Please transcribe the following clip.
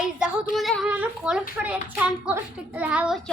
দেখো তোমাদের এখন আমরা কলেজ স্টোরে যাচ্ছি, আমি কলেজ স্টোরটা দেখাবো।